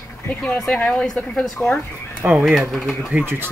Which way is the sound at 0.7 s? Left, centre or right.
Centre.